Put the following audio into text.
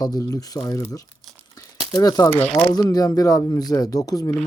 Tadı lüksü ayrıdır. Evet abiler, aldım diyen bir abimize 9 milim.